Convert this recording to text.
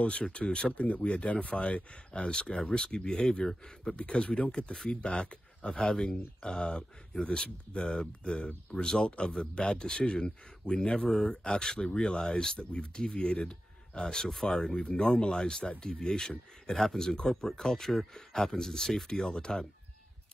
Closer to something that we identify as risky behavior, but because we don't get the feedback of having the result of a bad decision, we never actually realize that we've deviated so far, and we've normalized that deviation. It happens in corporate culture, happens in safety all the time.